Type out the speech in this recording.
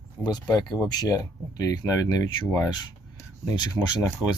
Безпеки взагалі, ти їх навіть не відчуваєш. На інших машинах, коли.